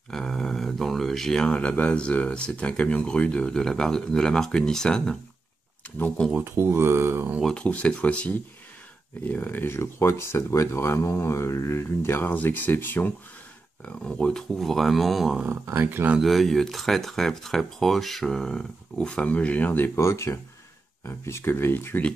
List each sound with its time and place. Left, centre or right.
0.1 s speech: centre
6.4 s speech: right
7.5 s speech: centre
13.8 s speech: centre
15.6 s speech: right
16.2 s speech: centre; by 22.0 s left